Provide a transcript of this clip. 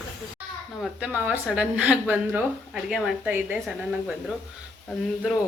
ನಮ್ಮ ಅತ್ತೆ ಮಾವರು ಸಡನ್ನಾಗಿ ಬಂದರು. ಅಡುಗೆ ಮಾಡ್ತಾ ಇದ್ದೆ, ಸಡನ್ನಾಗಿ ಬಂದರು.